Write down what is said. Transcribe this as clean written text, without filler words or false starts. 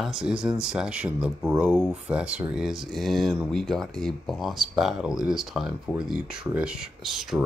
Class is in session. The Brofessor is in. We got a boss battle. It is time for the Trish.